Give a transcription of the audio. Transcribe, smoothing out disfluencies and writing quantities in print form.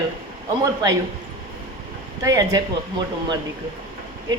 અમર પાયું તૈયાર જપો મોટો મારો દીકરો.